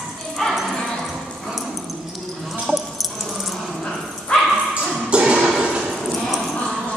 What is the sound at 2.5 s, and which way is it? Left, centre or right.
Dog, centre.